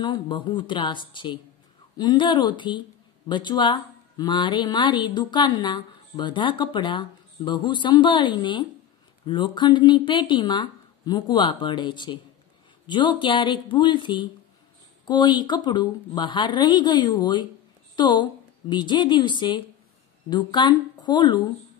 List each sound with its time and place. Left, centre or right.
0.0 s a woman's voice: centre